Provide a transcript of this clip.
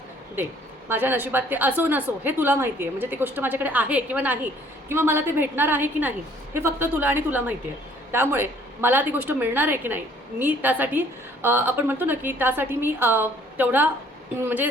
दे. माझ्या नशिबात ते असो नसो हे तुला माहिती आहे. म्हणजे ती गोष्ट माझ्याकडे आहे किंवा नाही किंवा मला ते भेटणार आहे की नाही हे फक्त तुला आणि तुला माहिती आहे. त्यामुळे मला ती गोष्ट मिळणार आहे की नाही, मी त्यासाठी आपण म्हणतो ना की त्यासाठी मी तेवढा म्हणजे.